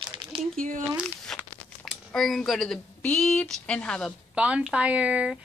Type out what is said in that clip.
Thank you. We're gonna go to the beach and have a bonfire.